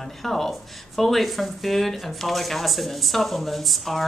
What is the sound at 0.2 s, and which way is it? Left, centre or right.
Speech, centre.